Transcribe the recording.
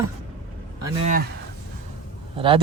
અને રાધે.